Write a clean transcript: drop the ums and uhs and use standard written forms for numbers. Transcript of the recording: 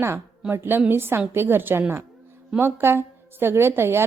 ना, म्हटलं मीच सांगते घरच्यांना. मग काय, सगळे तयार.